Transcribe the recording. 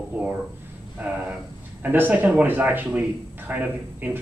And the second one is actually kind of